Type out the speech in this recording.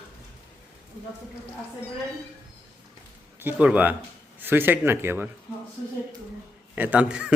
যতটুকু আছে ব্রেন। কি করবা? সুইসাইড নাকি আবার? সুইসাইড করবো।